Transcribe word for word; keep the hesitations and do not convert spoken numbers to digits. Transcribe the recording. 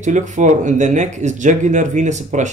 To look for in the neck is jugular venous pressure.